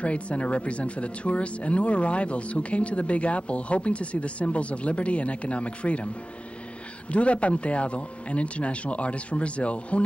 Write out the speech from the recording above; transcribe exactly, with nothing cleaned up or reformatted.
Trade Center represent for the tourists and new arrivals who came to the Big Apple hoping to see the symbols of liberty and economic freedom? Duda Penteado, an international artist from Brazil who